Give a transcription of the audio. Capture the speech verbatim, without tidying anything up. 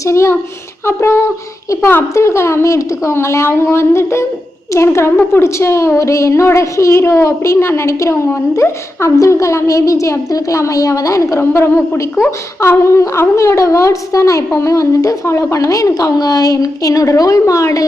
சரியா? அப்புறம் இப்போ அப்துல் கலாமே எடுத்துக்கோங்களேன். அவங்க வந்துட்டு எனக்கு ரொம்ப பிடிச்ச ஒரு என்னோடய ஹீரோ அப்படின்னு நான் நினைக்கிறவங்க வந்து அப்துல் கலாம், ஏபிஜே அப்துல் கலாம் ஐயாவை தான் எனக்கு ரொம்ப ரொம்ப பிடிக்கும். அவங்க அவங்களோட வேர்ட்ஸ் தான் நான் எப்போவுமே வந்துட்டு ஃபாலோ பண்ணுவேன். எனக்கு அவங்க என் என்னோடய ரோல் மாடல்.